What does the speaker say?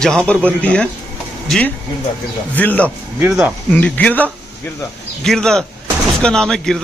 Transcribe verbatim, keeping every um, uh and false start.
जहाँ पर बनती है जी गिरदा गिरदा जिल्दा गिरदा गिरदा गिरदा गिरदा, उसका नाम है गिरदा।